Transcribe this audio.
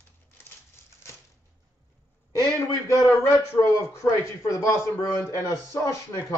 And we've got a retro of Krejci for the Boston Bruins and a Soshnikov